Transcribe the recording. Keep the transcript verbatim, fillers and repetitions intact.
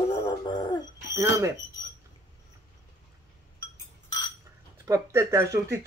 Non, mais tu pourras peut-être ajouter.